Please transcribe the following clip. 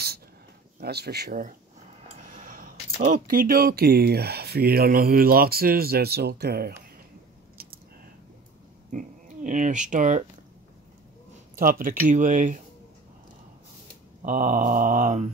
That's for sure. Okie dokie. If you don't know who Lox is, that's okay. Inner start, top of the keyway.